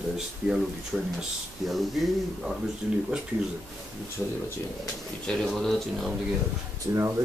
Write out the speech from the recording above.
ეს დიალოგი, ჩვენი ეს დიალოგი აღბეჭდილი იყო ფირზე. იცოდი რომ იწერებოდა და წინააღმდეგი არ ვარ. წინააღმდეგი.